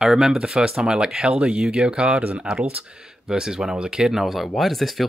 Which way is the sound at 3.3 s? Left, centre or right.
Centre.